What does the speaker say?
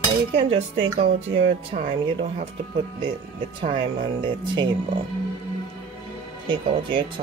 Now you can just take out your thyme. You don't have to put the thyme on the table. Take out your thyme.